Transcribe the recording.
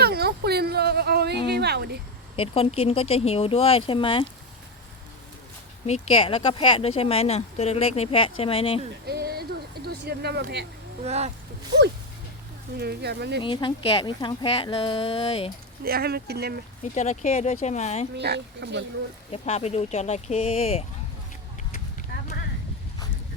เอาคุณเอาไปกี่บาทดิ เห็นคนกินก็จะหิวด้วยใช่ไหม มีแกะแล้วก็แพะด้วยใช่ไหมเนี่ยตัวเล็กๆนี่แพะใช่ไหมนี่ เอ๊ะดูสีดำๆมาแพะ อุ้ย เดี๋ยวมันนี่ มีทั้งแกะมีทั้งแพะเลย เดี๋ยวให้มันกินได้ไหม มีจระเข้ด้วยใช่ไหม มี ข้างบน จะพาไปดูจระเข้ ตามมา